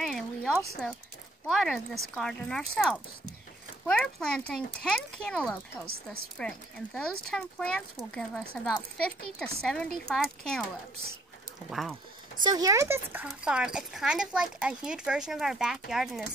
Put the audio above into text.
And we also water this garden ourselves. We're planting 10 cantaloube hills this spring, and those 10 plants will give us about 50 to 75 cantaloupes. Wow. So here at this farm, it's kind of like a huge version of our backyard in the